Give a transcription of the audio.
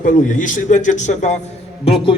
Apeluję, jeśli będzie trzeba, blokujmy.